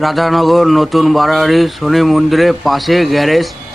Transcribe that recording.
রাধানগর নতুন বারোয়ারি শনি মন্দিরের পাশে গ্যারেজ।